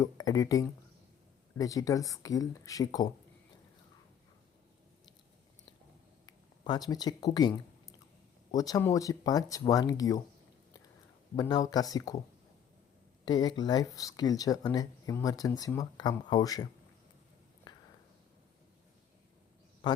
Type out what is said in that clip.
Editing, digital skill શીખો. પાંચમી છે કુકિંગ. ઓછામાં ઓછી પાંચ વાનગીઓ બનાવતા શીખો. તે એક લાઈફ સ્કિલ છે અને ઇમરજન્સીમાં કામ આવશે.